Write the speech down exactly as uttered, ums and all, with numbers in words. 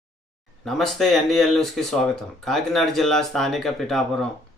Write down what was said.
నమస్తే, ఎన్డీఎల్ న్యూస్కి స్వాగతం. కాకినాడ జిల్లా స్థానిక పిఠాపురం.